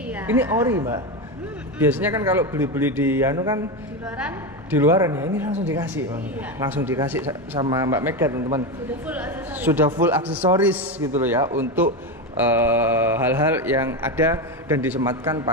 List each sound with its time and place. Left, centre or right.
0.1 s speech: centre